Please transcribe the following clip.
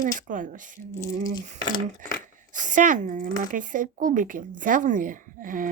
Не склалося. Странно, нема 5 кубиків. Де вони?